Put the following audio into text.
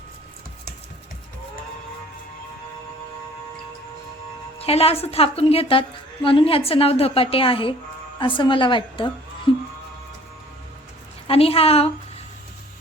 ह्याला असं थापून घेतात म्हणून ह्याचं नाव धपाटे आहे असं मला वाटतं. आणि हा.